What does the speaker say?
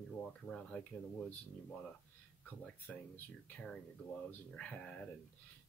You're walking around hiking in the woods and you want to collect things. You're carrying your gloves and your hat, and